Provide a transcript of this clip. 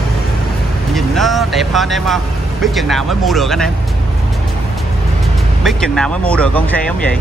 Nhìn nó đẹp hơn em không? Biết chừng nào mới mua được anh em? Biết chừng nào mới mua được con xe không vậy?